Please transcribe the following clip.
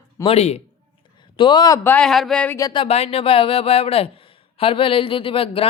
મળીએ. તો ભાઈ હારભાઈ આવી ગયા હતા ભાઈને ભાઈ. હવે ભાઈ આપણે હારભાઈ લઈ લીધી હતી ભાઈ.